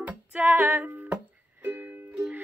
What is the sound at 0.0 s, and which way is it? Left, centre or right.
Music, right.